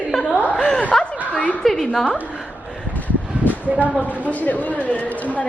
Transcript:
아직도 이틀이나? 제가 한번 교무실에 우유를 전달해.